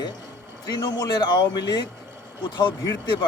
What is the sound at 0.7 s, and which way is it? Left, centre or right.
Speech, left.